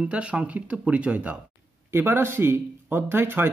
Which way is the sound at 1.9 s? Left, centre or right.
Right.